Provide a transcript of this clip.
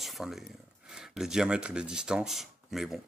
enfin les diamètres et les distances. Mais bon.